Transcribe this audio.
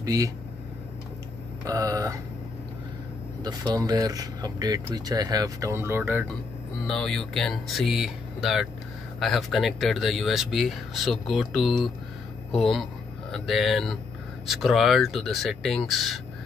The firmware update which I have downloaded. Now you can see that I have connected the USB. So go to home, then scroll to the settings.